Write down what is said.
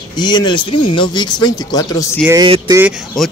Y en el streaming, ¿no? ViX 24/7,